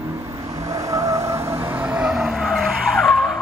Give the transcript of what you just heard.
(no speech)